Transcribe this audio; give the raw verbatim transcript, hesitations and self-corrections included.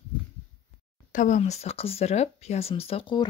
Табамызды қыздырып, пиязымызды қуырамыз.